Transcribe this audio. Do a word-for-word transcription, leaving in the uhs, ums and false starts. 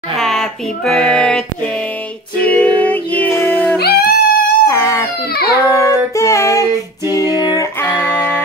Happy birthday to you. Happy birthday, dear.